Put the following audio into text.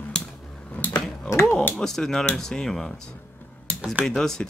Okay. Oh, almost another stadium out. This Bey does hit.